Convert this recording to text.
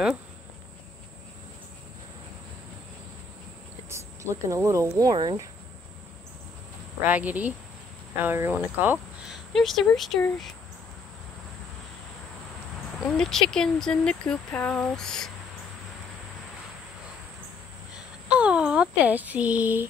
It's looking a little worn, raggedy, however you want to call. There's the rooster. And the chickens in the coop house. Aw, Bessie.